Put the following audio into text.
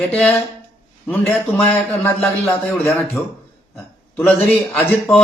बेट्या मुंड्या, तू माया नाद लागलेला, आता एवढं ध्यानात ठेव. तुला जरी अजित पवार.